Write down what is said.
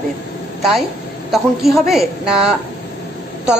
তাই তখন কি হবে না, তলা।